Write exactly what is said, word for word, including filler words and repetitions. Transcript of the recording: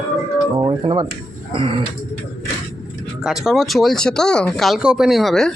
ও, এখানে আবার কাজকর্ম চলছে তো, কালকে ওপেনিং হবে।